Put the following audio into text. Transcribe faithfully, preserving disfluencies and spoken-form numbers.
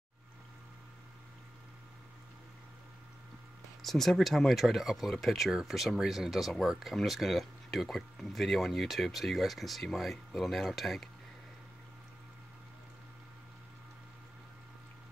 Since every time I try to upload a picture, for some reason it doesn't work, I'm just gonna do a quick video on YouTube so you guys can see my little nano tank.